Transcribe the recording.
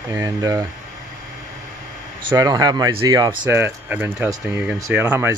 And so I don't have my Z offset. I've been testing, you can see I don't have my